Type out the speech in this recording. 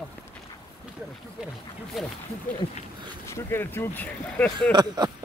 Čukere, čukere, čukere, čukere, čukere, čuke.